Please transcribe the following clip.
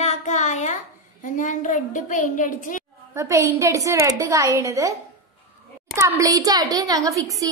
ആ കായ ഞാൻ റെഡ് പെയിന്റ് അടിച്ച് റെഡ് കായണത് കംപ്ലീറ്റ് ആയിട്ട് ഞങ്ങൾ ഫിക്സ്.